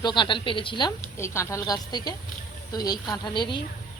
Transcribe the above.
দুটো কাঁঠাল পেরেছিলাম এই কাঁঠাল গাছ থেকে। তো এই কাঁঠালেরই